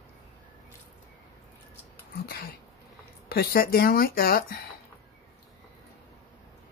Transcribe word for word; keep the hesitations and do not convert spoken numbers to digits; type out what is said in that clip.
Okay. Push that down like that.